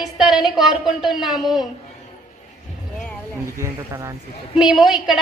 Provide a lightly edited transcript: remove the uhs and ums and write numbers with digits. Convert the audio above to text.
ఇస్తారని కోరుకుంటున్నాము. మేము ఇక్కడ.